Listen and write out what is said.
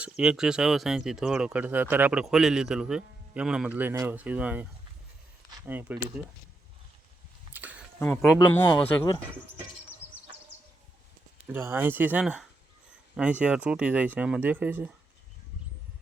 એક જેસ આવે છે, અહીંથી ધોળો કાઢે છે. અત્યારે આપણે ખોલી લીધેલું છે, એમણામાં જ લઈને આવ્યો છે. જો અહીંયા પડ્યું છે. એમાં પ્રોબ્લેમ શું આવે છે ખબર? જો અહીંથી છે ને, અહીંથી આ તૂટી જાય છે, એમાં દેખાય છે.